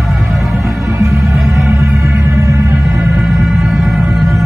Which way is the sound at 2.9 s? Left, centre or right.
Centre.